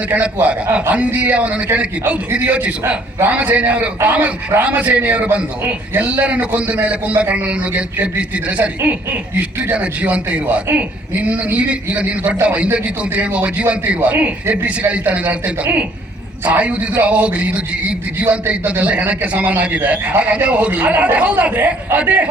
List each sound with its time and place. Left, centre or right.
0.1 s a man's voice: right
9.7 s a man's voice: right